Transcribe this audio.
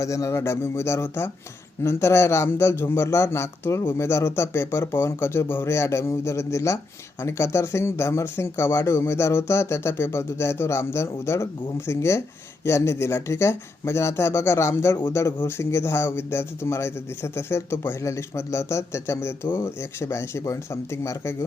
देणारा डमी उमेदवार होता. नंतर आहे रामदल झुंबरलाल नागतूर उमेदवार होता. पेपर पवन कचूर भवरे या डमी उमेदवाराने दिला. आणि कतरसिंग धमरसिंग कवाडे उमेदवार होता. त्याचा पेपर जो आहे तो रामधन उदड घुमसिंगे यांनी दिला. ठीक आहे. म्हणजे आता हे बघा, रामदळ उदड घुरसिंगे हा विद्यार्थी तुम्हाला इथं दिसत असेल, तो पहिल्या लिस्टमधला होता. त्याच्यामध्ये तो 182 point something mark घेऊन.